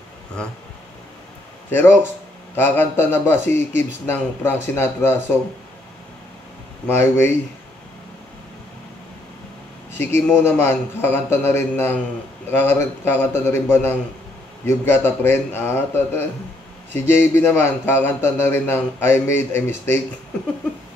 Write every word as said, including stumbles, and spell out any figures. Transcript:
Ha? Xerox, kakanta na ba si Kibbs ng Frank Sinatra song My Way? Si Kimo naman, kakanta na rin ng kakanta na rin ba ng You've Got a Friend? Ah, tata. Si J B naman, kakanta na rin ng I Made a Mistake.